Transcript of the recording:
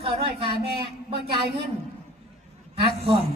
ข้าวน้อยขาแม่บ่จ่ายเงิน หักพร้อม